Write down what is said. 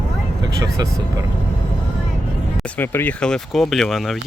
Так що все супер. Ось ми приїхали в Коблєво на в'їзд.